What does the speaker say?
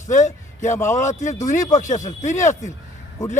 की या मावळातील दोन्ही पक्ष असेल, तिन्ही असतील, कुठल्या.